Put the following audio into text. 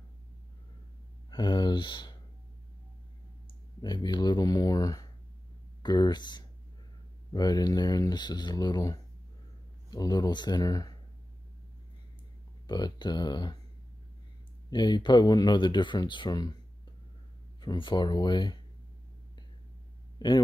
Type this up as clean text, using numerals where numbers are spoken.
Has maybe a little more girth right in there, and this is a little thinner. But yeah, you probably wouldn't know the difference from far away. Anyway.